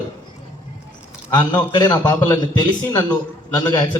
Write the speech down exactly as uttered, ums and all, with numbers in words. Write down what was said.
ఆ అన్న ఒక్కడే నా పాపాలన్నీ తెలిసి నన్ను నన్నుగా యాక్సెప్ట్.